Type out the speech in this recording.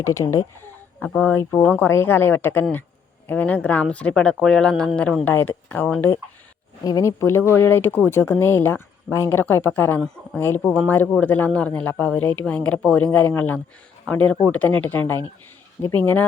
ഇട്ടിട്ടുണ്ട്. അപ്പോൾ ഈ പൂവൻ കുറേ കാലമായി ഒറ്റക്കന്നെ. ഇവന് ഗ്രാമശ്രീ പെടക്കോഴികളാണ് അന്നേരം ഉണ്ടായത്. അതുകൊണ്ട് ഇവൻ ഇപ്പുള്ള കോഴികളായിട്ട് കൂച്ച് വെക്കുന്നേ ഇല്ല. ഭയങ്കര കുഴപ്പക്കാരാണ്. അതിൽ പൂവന്മാർ കൂടുതലാണെന്ന് പറഞ്ഞല്ലോ. അപ്പോൾ അവരായിട്ട് ഭയങ്കര പോരും കാര്യങ്ങളിലാണ്. അതുകൊണ്ട് ഇവനെ കൂട്ടിൽ തന്നെ ഇട്ടിട്ടുണ്ടായിന്. ഇതിപ്പോൾ ഇങ്ങനെ.